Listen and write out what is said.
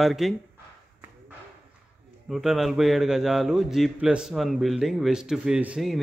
Parking 147 గజాలు, G+1 building, west facing.